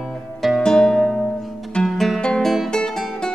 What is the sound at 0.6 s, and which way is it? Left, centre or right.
Music, centre.